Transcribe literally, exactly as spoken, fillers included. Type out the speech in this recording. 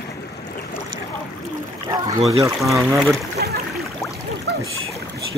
Bo'zyapman bir uch.